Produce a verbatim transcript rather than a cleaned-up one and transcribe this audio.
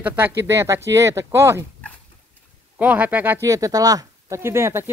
Tá aqui dentro, a Tieta, corre. Corre, vai pegar a Tieta, tá lá. Tá aqui dentro, tá aqui.